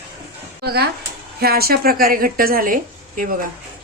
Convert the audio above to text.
बघा, हे अशा प्रकारे घट्ट झाले. हे बघा.